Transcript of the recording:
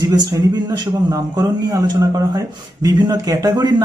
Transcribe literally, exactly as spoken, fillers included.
জীবের শ্রেণীবিন্যাস এবং নামকরণ নিয়ে আলোচনা করা হয়, বিভিন্ন ক্যাটাগরির।